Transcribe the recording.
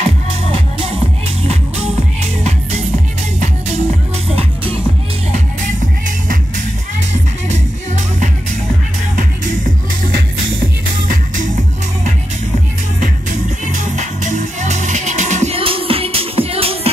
I wanna take you away. Let's escape into the music. DJ, let it play. I just can't refuse it. Like the way you do this. Keep on rocking to it. Please don't stop the music. Music, music.